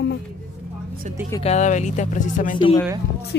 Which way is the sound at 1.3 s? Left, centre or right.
Left.